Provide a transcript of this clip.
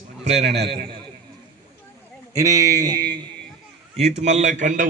ಪ್ರೇರಣೆ ಆತದೆ. ಇನಿ ಈತ್ ಮಲ್ಲ ಕಂಡ.